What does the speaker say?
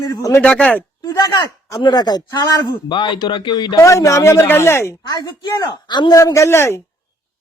আপনি ডাকাত। তুই ডাকাত। আপনি ডাকাত। শালার ভূত। ভাই, তোরা কেউই ওই আমি আমার গাইলাই। আইছো কি হলো? আপনার আমি গাইলাই।